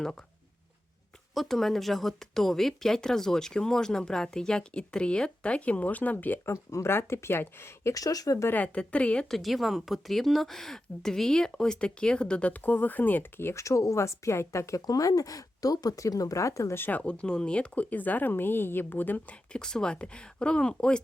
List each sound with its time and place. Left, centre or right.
1.3 s speech: centre; by 6.4 s left
6.4 s speech: left
6.9 s speech: left
8.5 s speech: left
9.3 s speech: centre; by 12.5 s left
12.6 s speech: left
13.5 s speech: left
16.0 s speech: left
16.9 s speech: left
17.9 s a woman's voice: left
19.5 s speech: centre